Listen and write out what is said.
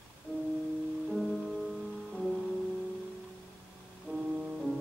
(no speech)